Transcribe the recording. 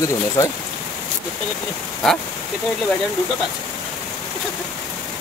अलिकति हुनेछ है। केटाकेटीले भए झन् ढुटो पार्छ।